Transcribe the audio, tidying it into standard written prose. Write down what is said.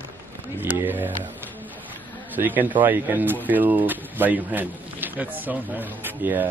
Yeah. So you can try, you can feel by your hand. That's so nice. Yeah.